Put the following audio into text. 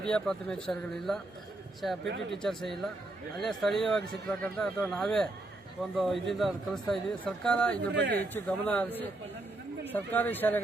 ಹಿರಿಯ ಪ್ರಾಥಮಿಕ ಶಾಲೆಗಳಿಲ್ಲ, PT ಟೀಚರ್ಸೇ ಇಲ್ಲ. ಅಲ್ಲೇ ಸ್ಥಳೀಯವಾಗಿ ಸಿಗ್ತಕ್ಕಂಥ ಅಥವಾ ನಾವೇ ಒಂದು ಇದರಿಂದ ಅದು ಕಲಿಸ್ತಾ ಇದ್ದೀವಿ. ಸರ್ಕಾರ ಇದ್ರ ಬಗ್ಗೆ ಹೆಚ್ಚು ಗಮನ ಹರಿಸಿ ಸರ್ಕಾರಿ ಶಾಲೆಗಳ.